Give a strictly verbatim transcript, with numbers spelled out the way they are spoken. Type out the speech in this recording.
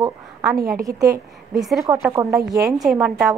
అని అడిగితే విసిరి కొట్టకుండా ఏం చేయమంటావు?